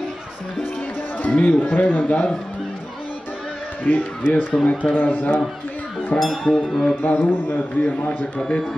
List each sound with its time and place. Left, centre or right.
1.2 s speech: left
3.9 s speech: left
6.1 s music: centre
7.0 s a man's voice: left
8.4 s a man's voice: centre